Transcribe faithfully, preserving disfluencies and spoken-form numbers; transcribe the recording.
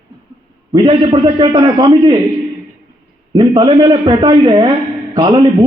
ವಿದೇಶಿ ಪ್ರಜೆ ಕೇಳ್ತಾನೆ, ಸ್ವಾಮೀಜಿ, ನಿಮ್ಮ ತಲೆ ಮೇಲೆ ಪೇಟ ಇದೆ, ಕಾಲಲ್ಲಿ.